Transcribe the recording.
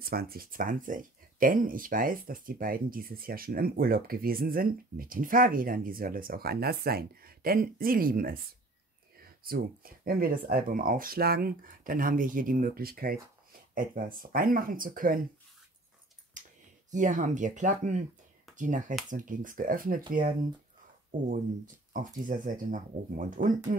2020, denn ich weiß, dass die beiden dieses Jahr schon im Urlaub gewesen sind mit den Fahrrädern. Wie soll es auch anders sein? Denn sie lieben es. So, wenn wir das Album aufschlagen, dann haben wir hier die Möglichkeit, etwas reinmachen zu können. Hier haben wir Klappen, die nach rechts und links geöffnet werden und auf dieser Seite nach oben und unten.